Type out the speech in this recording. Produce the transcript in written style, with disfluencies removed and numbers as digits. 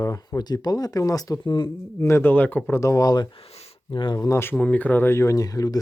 Оті палети у нас тут недалеко продавали в нашому мікрорайоні. Люди.